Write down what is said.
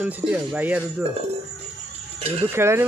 ସେଠି ଆଉ ବାଇଆ ରୁଦୁ, ରୁଦୁ ଖେଳେନି।